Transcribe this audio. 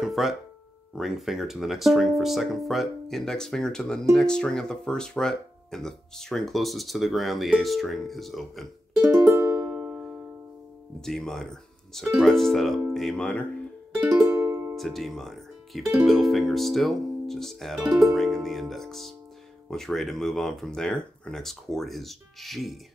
Fret, ring finger to the next string for second fret, index finger to the next string at the first fret, and the string closest to the ground, the A string, is open. D minor. So practice that up. A minor to D minor. Keep the middle finger still, just add on the ring and the index. Once you're ready to move on from there, our next chord is G.